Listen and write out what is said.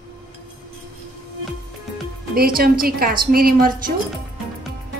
2 ચમચી કાશ્મીરી મરચું.